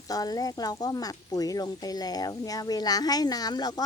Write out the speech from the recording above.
ตอนแรกเราก็หมักปุ๋ยลงไปแล้วเนี่ยเวลาให้น้ำเราก็